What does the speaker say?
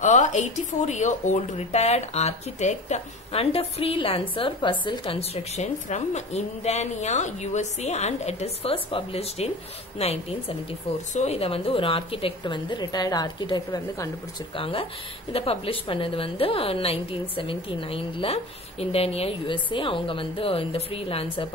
A 84-year-old retired architect and a freelancer puzzle construction from Indiana, USA, and it is first published in 1974. So இதை வந்து ஒரு architect வந்து, retired architect வந்து கண்டுபிடிச்சிருக்காங்க. இதை publish பண்ணது வந்து 1979ல இண்டியானா, யூஎஸ்ஏ. அவங்க வந்து இந்த ஃப்ரீலான்சர்.